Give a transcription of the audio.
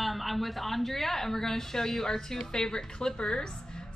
I'm with Andrea and we're going to show you our two favorite clippers.